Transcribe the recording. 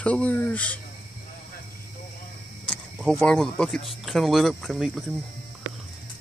Colors. The whole bottom of the bucket's kind of lit up, kind of neat looking.